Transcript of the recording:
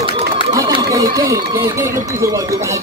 Ata KK, KK no piso.